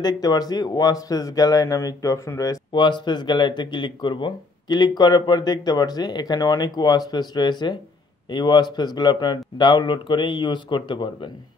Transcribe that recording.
দেখতে পাচ্ছি watch face gallery নামে একটি অপশন রয়েছে, ওয়াচ ফেস গ্যালারিতে ক্লিক করব। ক্লিক করার পর দেখতে পাচ্ছি এখানে অনেক ওয়াচ ফেস রয়েছে। এই ওয়াচ ফেসগুলো আপনারা ডাউনলোড করে ইউজ করতে পারবেন।